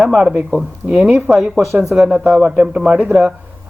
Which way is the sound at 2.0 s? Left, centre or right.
Right.